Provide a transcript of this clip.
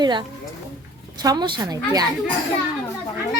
সমস্যা নাই, তুই আয়।